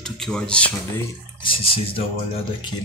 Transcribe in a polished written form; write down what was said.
Que eu adicionei, se vocês dão uma olhada aqui.